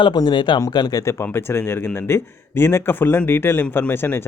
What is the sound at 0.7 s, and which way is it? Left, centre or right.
Speech, left.